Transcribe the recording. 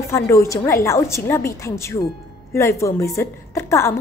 Phản đối chống lại lão chính là bị thanh trừ. Lời vừa mới dứt, tất cả ám.